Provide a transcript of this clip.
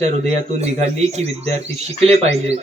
हृदयातून निघाली की विद्यार्थी शिकले पाहिजे.